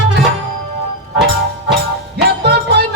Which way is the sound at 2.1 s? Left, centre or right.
Right.